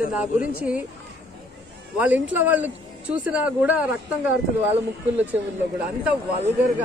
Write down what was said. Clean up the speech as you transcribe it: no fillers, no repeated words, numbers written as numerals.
నా గురించి వాళ్ళ ఇంట్లో వాళ్ళు చూసినా కూడా రక్తం కారుతుంది వాళ్ళ ముక్కుల్లో చెవుల్లో కూడా, అంత వల్గర్గా.